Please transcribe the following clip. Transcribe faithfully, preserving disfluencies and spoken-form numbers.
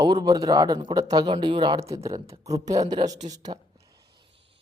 ಅವರು ಬರೆದಿರೋ ಹಾಡನ್ನು ಕೂಡ ತಗೊಂಡು ಇವರು ಆಡ್ತಿದ್ರಂತೆ. ಕೃಪೆ ಅಂದರೆ ಅಷ್ಟಿಷ್ಟ.